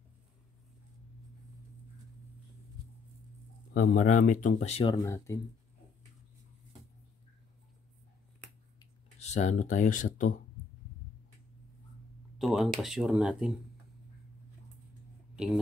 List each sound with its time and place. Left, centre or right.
3.7 s speech: left; by 5.4 s centre
9.2 s speech: left
12.4 s speech: centre
15.3 s speech: centre